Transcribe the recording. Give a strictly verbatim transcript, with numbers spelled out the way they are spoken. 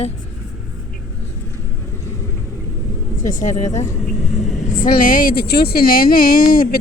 చూసారు కదా, అసలే ఇది చూసి నేనే.